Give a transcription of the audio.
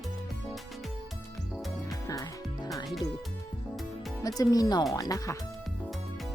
หาให้ดู มันจะมีหนอนนะคะ